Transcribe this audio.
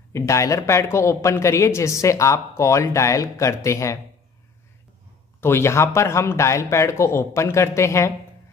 Dialer pad को open करिए जिससे आप कॉल डायल करते हैं। तो यहाँ पर हम डायल पैड को ओपन करते हैं।